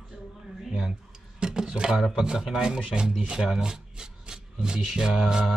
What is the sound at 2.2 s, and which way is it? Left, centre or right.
Speech, centre.